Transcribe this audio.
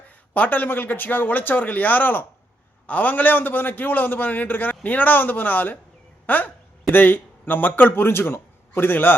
பாட்டாளி மக்கள் கட்சிக்காக உழைச்சவர்கள் யாராலும் அவங்களே வந்து பார்த்தீங்கன்னா கியூவில் வந்து நின்றுட்டு இருக்காங்க. நீ என்னடா வந்து பார்த்தீங்கன்னா ஆளு? இதை நம் மக்கள் புரிஞ்சுக்கணும், புரியுதுங்களா?